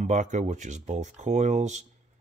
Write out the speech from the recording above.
Humbucker, which is both coils.